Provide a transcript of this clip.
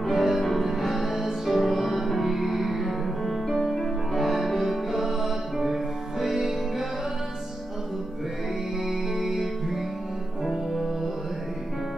Heaven has drawn near. Hand of God with fingers of a baby boy.